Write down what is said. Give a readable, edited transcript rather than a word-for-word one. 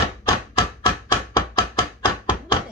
(no speech)